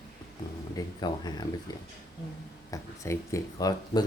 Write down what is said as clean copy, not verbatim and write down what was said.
อ๋อ เด่น 9 5 บ่เจ๊ ครับ ใส่เจ๊ ขอเบิ่ง